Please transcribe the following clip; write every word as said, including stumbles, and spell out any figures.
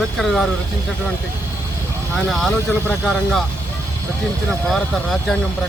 అంబేద్కర్ గారు రచించినటువంటి ఆయన ఆలోచన ప్రకారంగా రచించిన భారత రాజ్యాంగం ప్రకారం.